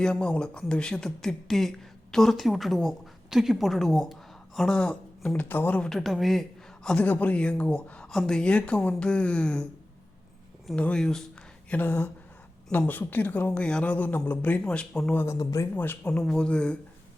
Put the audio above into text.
தெரியாமல் அவங்கள அந்த விஷயத்தை திட்டி துரத்தி விட்டுடுவோம், தூக்கி போட்டுடுவோம். ஆனால் நம்ம தவற விட்டுட்டோமே, அதுக்கப்புறம் ஏங்குவோம். அந்த ஏக்கம் வந்து நோ யூஸ். ஏன்னா நம்ம சுற்றி இருக்கிறவங்க யாராவது நம்மளை பிரெயின் வாஷ் பண்ணுவாங்க. அந்த பிரெயின் வாஷ் பண்ணும்போது.